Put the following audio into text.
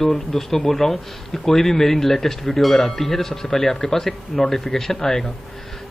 दोस्तों बोल रहा हूँ कि कोई भी मेरी लेटेस्ट वीडियो अगर आती है तो सबसे पहले आपके पास एक नोटिफिकेशन आएगा।